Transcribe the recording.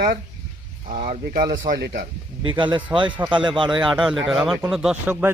আর বিকালে 6 লিটার। বিকালে 6, সকালে 12, 18 লিটার। আমার কোনো দর্শক ভাই।